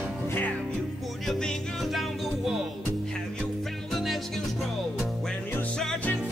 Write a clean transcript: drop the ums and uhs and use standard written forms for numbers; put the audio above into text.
Have you put your fingers down the wall? Have you felt the next scroll? When you're searching.